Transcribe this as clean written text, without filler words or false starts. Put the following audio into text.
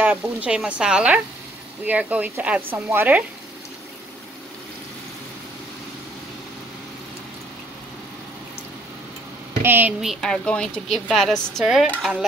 Bhunjie masala. We are going to add some water. And we are going to give that a stir and